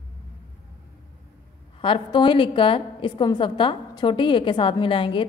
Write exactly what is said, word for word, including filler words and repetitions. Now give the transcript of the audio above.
हर्फ तोए लिखकर इसको हम सफ्ता छोटी ए के साथ मिलाएंगे।